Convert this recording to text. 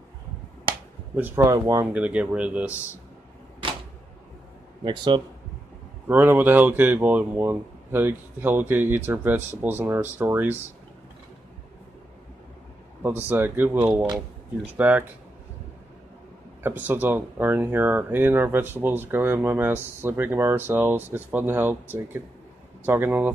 Which is probably why I'm going to get rid of this. Next up, Growing Up with the Hello Kitty Volume 1. Hello Kitty eats her vegetables in her stories. Bought this at Goodwill while years back. Episodes are in here are eating our vegetables, going on my mess, sleeping by ourselves. It's fun to help, take it, talking on the